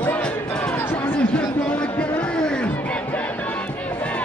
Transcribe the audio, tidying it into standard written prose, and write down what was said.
Car les jeunes dans la galère.